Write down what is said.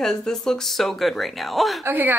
Because this looks so good right now. Okay guys,